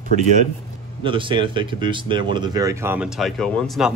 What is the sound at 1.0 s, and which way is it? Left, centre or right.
Speech, centre.